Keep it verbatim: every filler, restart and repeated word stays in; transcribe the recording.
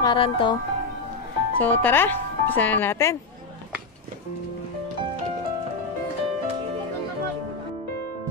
Karan to. So tara, umpisa na natin.